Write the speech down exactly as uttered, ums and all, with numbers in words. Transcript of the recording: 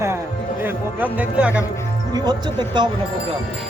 হ্যাঁ, এই প্রোগ্রাম দেখলে আগামী কুড়ি বছর দেখতে হবে না প্রোগ্রাম।